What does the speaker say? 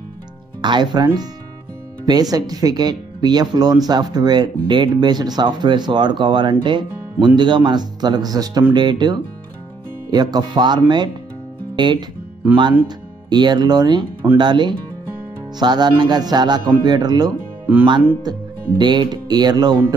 Hi friends, pay certificate, PF loan software, date based softwares వాడుకోవాలంటే ముందుగా మన తనకు system date యొక్క format date, month, ఇయర్లోనే ఉండాలి. సాధారణంగా చాలా కంప్యూటర్లు మంత్, డేట్, ఇయర్లో ఉంటూ.